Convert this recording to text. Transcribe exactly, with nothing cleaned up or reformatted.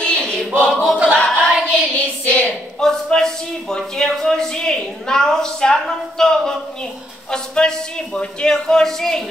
Богу кланялись. О, спасибо те хозяин на овсяном толокне. О, спасибо те хозяин.